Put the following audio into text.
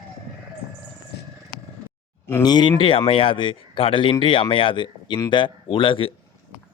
நீரின்றி அமையாது கடலின்றி அமையாது இந்த உலகு.